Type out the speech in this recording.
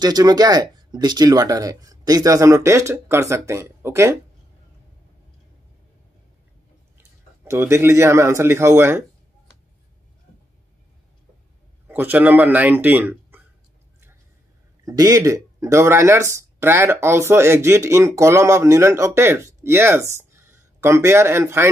Test tube में क्या है, डिस्टिल्ड वाटर है। तो इस तरह से हम लोग टेस्ट कर सकते हैं। ओके, तो देख लीजिए हमें आंसर लिखा हुआ है। Question number 19, did Dobereiner's triad also exist in column of Newland octaves? Yes. Compare and find।